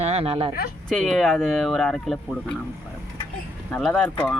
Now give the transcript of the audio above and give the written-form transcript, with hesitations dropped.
நல்லா இருக்கும். சரி, அது ஒரு அரை கிலோ போடுங்க. நான் நல்லா தான் இருக்கும்.